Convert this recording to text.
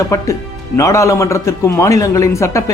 பட்டு நாடாளுமன்றத்திற்கும் மாநிலங்களின் சட்டப்பேரவை.